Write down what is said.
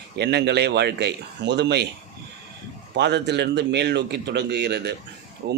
எண்ணங்களே வாழ்க்கை. முதுமை பாதத்திலிருந்து மேல் நோக்கி தொடங்குகிறது.